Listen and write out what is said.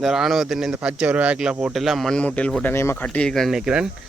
இந்த இராணுவத்தின் இந்த பச்சை ஒரு வேக்கில் போட்டு எல்லாம் மண் மூட்டையில் போட்டு அநேகமாக கட்டியிருக்கிறேன்னு நினைக்கிறேன்.